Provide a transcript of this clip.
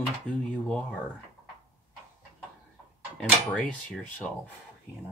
Who you are. Embrace yourself.